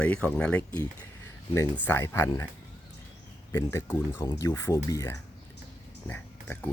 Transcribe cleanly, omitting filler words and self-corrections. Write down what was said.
ของนาเล็กอีก หนึ่งสายพันธุ์นะ เป็นตระกูลของยูโฟเบีย นะตระกูล